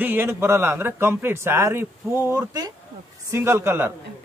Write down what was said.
ಏನಕ್ಕೆ ಬರಲ್ಲ ಅಂದ್ರೆ ಕಂಪ್ಲೀಟ್ ಸ್ಯಾರಿ ಪೂರ್ತಿ ಸಿಂಗಲ್ ಕಲರ್.